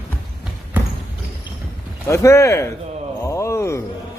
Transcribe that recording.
나이스 패스! 어우.